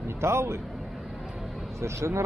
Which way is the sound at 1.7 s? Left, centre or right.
Right.